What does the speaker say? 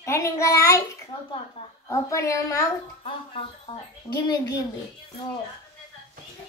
Turning like? No, Papa. Open your mouth. Ha, ha, ha. Gimme, gimme. No.